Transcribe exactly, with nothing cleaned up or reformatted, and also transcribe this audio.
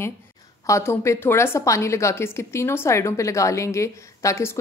हाथों पे थोड़ा सा पानी लगा के इसके तीनों साइडों पे लगा लेंगे ताकि इसको।